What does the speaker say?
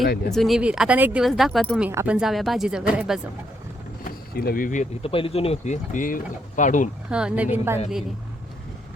राहिली. जुनी विहीर. आता एक दिवस दाखवा तुम्ही, आपण जाऊया बाजीजवळ आहे बाजू. ही नवी विहीर, इथं पहिली जुनी होती, ती पाडून हा, नवीन बांधलेली.